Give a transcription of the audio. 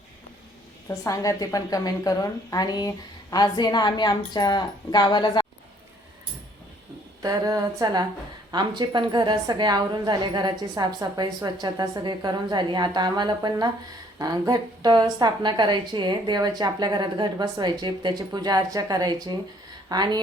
तर सांगा ते पण कमेंट करून. आणि आज आहे ना आम्ही आमच्या गावाला जा. तर चला, आमचे पण घरात सगळे आवरून झाले, घराची साफसफाई, स्वच्छता सगळे करून झाली. आता आम्हाला पण ना घट स्थापना करायची आहे देवाची. आपल्या घरात घट बसवायची, त्याची पूजा अर्चा करायची आणि.